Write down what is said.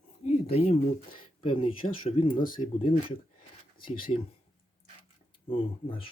І даємо певний час, щоб він у нас цей будиночок, ці всі, ну, наш.